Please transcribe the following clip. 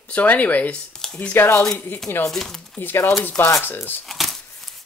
So anyways, he's got all these, he's got all these boxes.